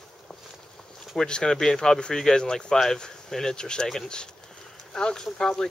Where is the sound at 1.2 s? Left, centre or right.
Left.